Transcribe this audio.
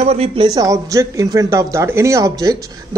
Whenever we place an object in front of that, any object, the